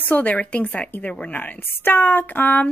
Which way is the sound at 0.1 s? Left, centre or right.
Left.